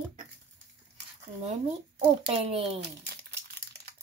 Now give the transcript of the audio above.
Let me open it.